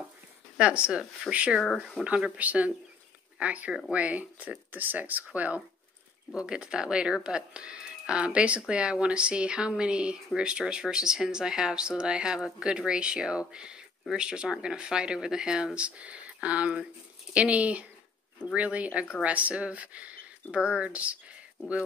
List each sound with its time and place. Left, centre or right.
0.6 s speech: centre